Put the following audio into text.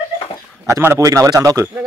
അച്ഛൻ മണ്ടപ്പൂ വയ്ക്കണ പോലെ ചന്തോക്ക്.